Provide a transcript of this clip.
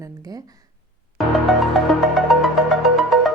ನನಗೆ.